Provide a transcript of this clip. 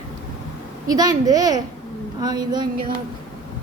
இதான் இந்த இதான் இங்கே தான் இருக்கு.